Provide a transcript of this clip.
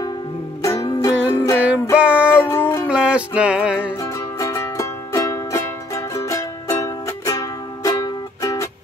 In the barroom last night.